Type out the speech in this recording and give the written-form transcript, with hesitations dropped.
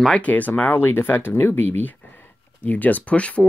In my case, a mildly defective new BB. You just push forward.